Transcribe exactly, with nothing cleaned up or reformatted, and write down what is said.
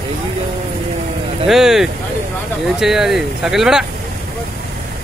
ఏం చేయాలి? సకలి బడా.